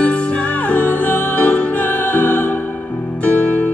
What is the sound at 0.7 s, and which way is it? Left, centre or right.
Music, left.